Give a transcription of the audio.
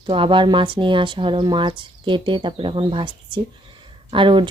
তো আবার মাছ নিয়ে আসা হলো, মাছ কেটে তারপরে এখন ভাজছি। আর ওর।